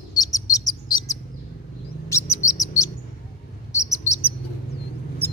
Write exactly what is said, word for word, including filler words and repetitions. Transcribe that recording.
(no speech)